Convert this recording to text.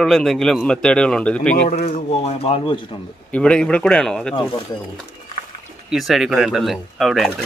എന്തെങ്കിലും മെത്തേഡുകളുണ്ട്? ഇതിപ്പോ വാൽവ് വെച്ചിട്ടുണ്ട്. ഇവിടെ കൂടെയാണോ? ഈ സൈഡിൽ കൂടെ ഉണ്ടല്ലേ? അവിടെ ഉണ്ട്.